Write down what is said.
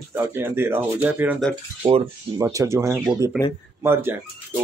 ताकि अंधेरा हो जाए फिर अंदर और मच्छर जो हैं वो भी अपने मर जाएँ। तो।